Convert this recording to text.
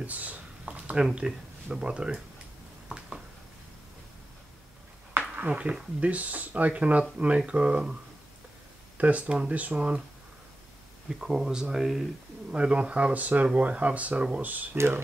It's empty, the battery. Okay, this I cannot make a test on this one because I don't have a servo. I have servos here.